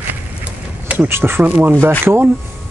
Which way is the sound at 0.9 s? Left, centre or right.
Right.